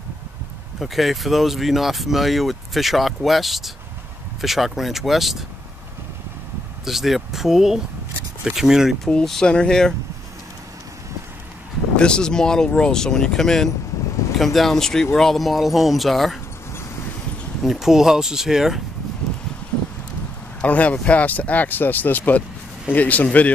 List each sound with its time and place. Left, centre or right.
0.7 s speech: centre
6.8 s speech: centre
12.0 s speech: centre
17.6 s speech: centre
20.6 s speech: centre